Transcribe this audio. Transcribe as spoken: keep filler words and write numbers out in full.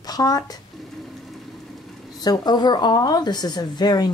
Pot. So overall, this is a very